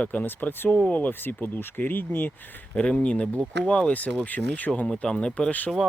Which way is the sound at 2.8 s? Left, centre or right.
Centre.